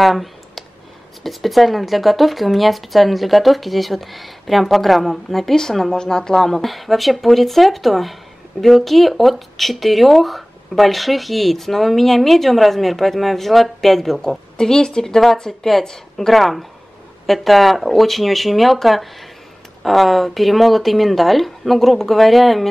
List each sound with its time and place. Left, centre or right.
0.0 s clicking: centre
1.2 s speech: centre
14.6 s a woman's voice: centre